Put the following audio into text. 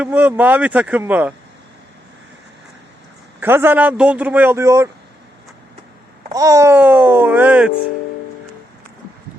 Mı, mavi takım mı? Kazanan dondurmayı alıyor. Oo, evet.